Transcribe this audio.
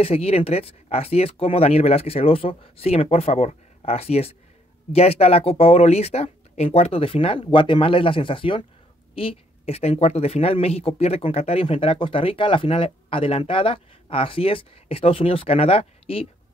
Seguir en Threads, así es como Daniel Velázquez el Oso. Sígueme, por favor. Así es. Ya está la Copa Oro lista en cuartos de final. Guatemala es la sensación y está en cuartos de final. México pierde con Qatar y enfrentará a Costa Rica. La final adelantada. Así es. Estados Unidos, Canadá y